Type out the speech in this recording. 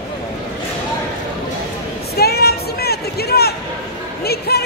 Stay up, Samantha. Get up. Knee cut.